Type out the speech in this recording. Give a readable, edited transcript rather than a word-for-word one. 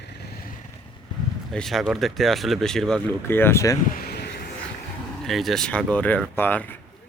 এই সাগর দেখতে আসলে বেশিরভাগ লোকই আসে। এই যে সাগরের পার।